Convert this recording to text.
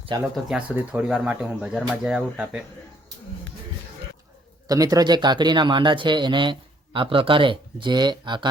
ચાલો તો ત્યાં સુધી થોડી વાર માટે હું બજારમાં જઈ આવું ટાપે. તો મિત્રો, જે કાકડીના માંડા છે એને આ પ્રકારે જે આકાર.